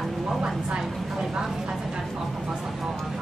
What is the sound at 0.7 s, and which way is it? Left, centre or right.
Speech, centre.